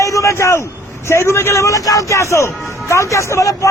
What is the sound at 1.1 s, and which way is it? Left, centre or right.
A man's voice, left.